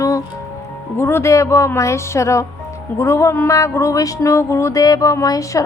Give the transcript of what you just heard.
Gurudev Maheshwar. Guru Brahma Guru Vishnu Gurudev Maheshwar.